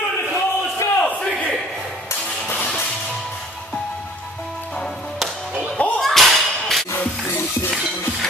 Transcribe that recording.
Nicole, let's go! Stick it!